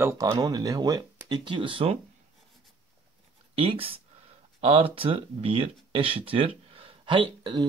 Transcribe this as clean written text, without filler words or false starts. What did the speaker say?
القانون اللي هو 2 üssü x artı 1 eşittir. هي.